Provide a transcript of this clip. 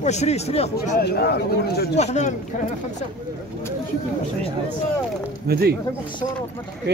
وشري شري أخويا، وحنا كرهنا خمسة. مهدي. الشروط.